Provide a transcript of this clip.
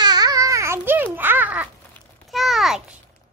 Touch.